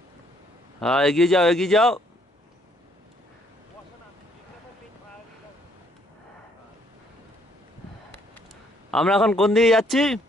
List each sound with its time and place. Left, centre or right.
0.7 s a man's voice: centre
8.9 s a man's voice: centre